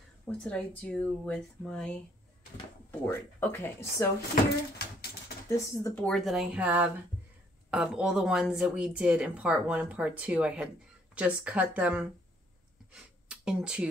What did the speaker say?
What did I do with my board? Okay, so here, this is the board that I have of all the ones that we did in part one and part two. I had just cut them into